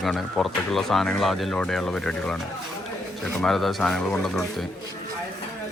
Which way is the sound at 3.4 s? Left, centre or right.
Centre.